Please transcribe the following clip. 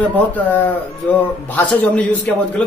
बहुत जो भाषा जो हमने यूज किया बहुत गलत।